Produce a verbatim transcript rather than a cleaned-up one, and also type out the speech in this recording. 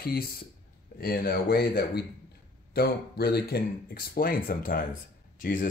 Peace in a way that we don't really can explain sometimes. Jesus.